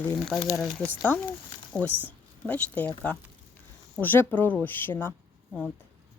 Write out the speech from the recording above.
Зараз достану. Ось, бачите, яка? Уже пророщена. От.